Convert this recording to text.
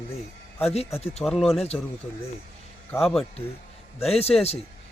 అది అతి త్వరలోనే జరుగుతుంది. కాబట్టి దయచేసి.